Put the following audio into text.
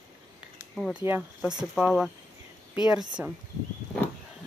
Вот я посыпала перцем.